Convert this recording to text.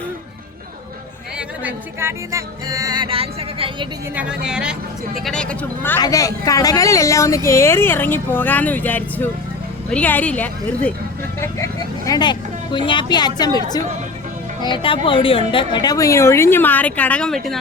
ഞങ്ങൾ മത്സ്യക്കാടിന്ന് ഡാൻസ് ഒക്കെ കഴിഞ്ഞിട്ട് ഇനി ഞങ്ങൾ നേരെ ചിന്തിക്കടയൊക്കെ ചുമ്മാ. അതെ, കടകളിലെല്ലാം ഒന്ന് കേറി ഇറങ്ങി പോകാന്ന് വിചാരിച്ചു. ഒരു കാര്യമില്ല, വെറുതെ. വേണ്ടേ? കുഞ്ഞാപ്പി അച്ഛൻ പിടിച്ചു, ഏട്ടാപ്പു അവിടെയുണ്ട്. ഏട്ടാപ്പു ഇങ്ങനെ ഒഴിഞ്ഞു മാറി കടകം വെട്ടി.